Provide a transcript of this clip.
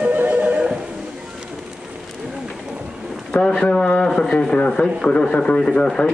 ドア閉めます。ご注意ください。ご乗車続いてください。